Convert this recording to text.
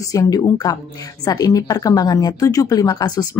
Yang diungkap. Saat ini perkembangannya 75 kasus.